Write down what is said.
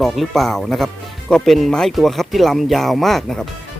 อกหรือเปล่านะครับ ก็เป็นไม้ตัวครับที่ลำยาวมากนะครับ